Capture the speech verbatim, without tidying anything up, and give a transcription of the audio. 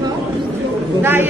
Да.